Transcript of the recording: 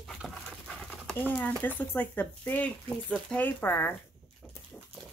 And this looks like the big piece of paper.